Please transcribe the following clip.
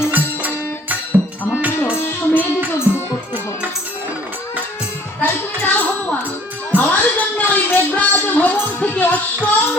আমাকে তো অশ্বমেধ যজ্ঞ করতে হবে। তাই তুমি যাও হনুমান, আমার জন্য ওই মেঘরাজ ভবন থেকে অষ্টম।